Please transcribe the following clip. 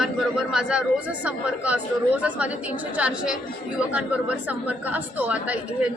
बरोबर माझा रोजच संपर्क असतो. रोजच माझे 300-400 युवकांबरोबर संपर्क असतो. आता हे.